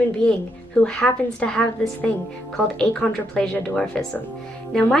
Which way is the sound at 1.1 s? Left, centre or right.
Left.